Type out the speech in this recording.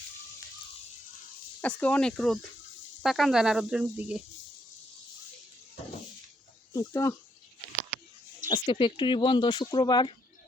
আজকে অনেক রোদ, তাকান যায় না রোদ্রের দিকে। তো আজকে ফ্যাক্টরি বন্ধ, শুক্রবার।